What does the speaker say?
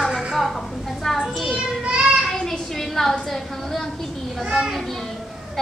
แล้วก็ขอบคุณพระเจ้าที่ ให้ในชีวิตเราเจอทั้งเรื่องที่ดีแล้วก็ไม่ดี